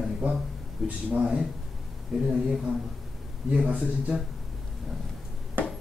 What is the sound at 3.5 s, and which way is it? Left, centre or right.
Speech, right.